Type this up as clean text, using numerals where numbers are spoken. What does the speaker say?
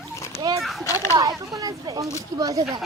এ ঠিক আছে, ভাই কখন আসবে? অঙ্কুশ কি বলছে দেখ।